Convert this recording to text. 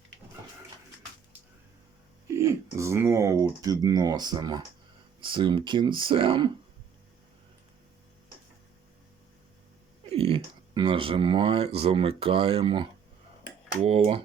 І знову підносимо цим кінцем. І нажимаємо, замикаємо коло.